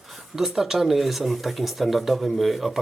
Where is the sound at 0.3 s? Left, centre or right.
Centre.